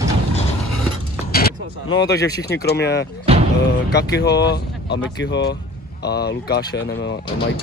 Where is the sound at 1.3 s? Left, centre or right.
Left.